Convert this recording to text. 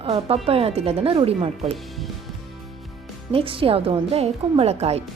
ಪಪ್ಪಾಯನ ತಿನ್ನೋದನ್ನು ರೂಢಿ ಮಾಡ್ಕೊಳ್ಳಿ. ನೆಕ್ಸ್ಟ್ ಯಾವುದು ಅಂದರೆ ಕುಂಬಳಕಾಯಿ.